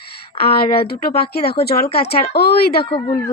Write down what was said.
আর দুটো পাখি দেখো জল খাচ্ছে, আর ওই দেখো বুলবুল।